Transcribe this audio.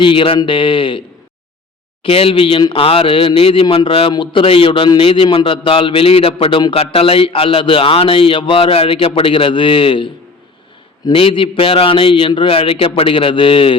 2. கேள்வி எண் 6. நீதிமன்ற முத்திரையுடன் நீதிமன்றத்தால் வெளியிடப்படும் கட்டளை அல்லது ஆணை எவ்வாறு அழைக்கப்படுகிறது? நீதி பேராணை என்று அழைக்கப்படுகிறது.